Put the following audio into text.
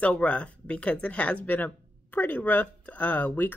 So rough, because it has been a pretty rough week.